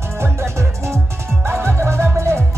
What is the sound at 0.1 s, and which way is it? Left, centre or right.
Music, right.